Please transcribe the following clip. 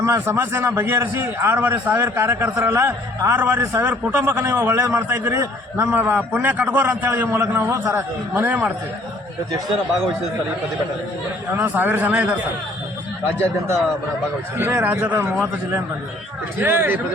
ನಮ್ಮ ಸಮಸ್ಯೆನ ಬಗೆಹರಿಸಿ 6,500 ಕಾರ್ಯಕರ್ತರಲ್ಲ, 6,500 ಕುಟುಂಬಕ್ಕೆ ನೀವು ಒಳ್ಳೇದು ಮಾಡ್ತಾ ಇದ್ದೀರಿ. ನಮ್ಮ ಪುಣ್ಯ ಕಟ್ಕೋರ್ ಅಂತೇಳಿ ಈ ಮೂಲಕ ನಾವು ಸರ ಮನವಿ ಮಾಡ್ತೀವಿ. ಇವತ್ತು ಎಷ್ಟು ಜನ ಭಾಗವಹಿಸಿದ್ರು ಸರ್ ಈ ಪ್ರತಿಭಟನೆ? ಏನೋ 1000 ಜನ ಇದ್ದಾರೆ ಸರ್. ರಾಜ್ಯಾದ್ಯಂತ ಭಾಗವಹಿಸಿದ್ರು? ಇಡೀ ರಾಜ್ಯದ 30 ಜಿಲ್ಲೆಯಿಂದ ಬಂದಿದ್ದಾರೆ. ಎಷ್ಟು ದಿನದವರೆಗೆ ಈ?